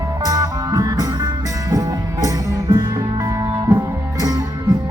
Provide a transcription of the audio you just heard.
(no speech)